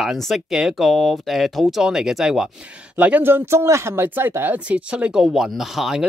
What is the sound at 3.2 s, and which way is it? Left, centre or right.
Speech, right.